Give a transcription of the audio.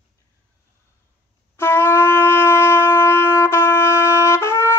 (no speech)